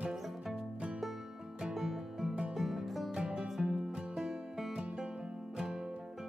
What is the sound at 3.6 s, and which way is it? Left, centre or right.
Music, right.